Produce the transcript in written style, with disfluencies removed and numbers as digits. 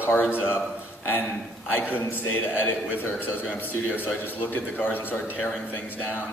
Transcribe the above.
Cards up, and I couldn't stay to edit with her because I was going to the studio, so I just looked at the cards and started tearing things down.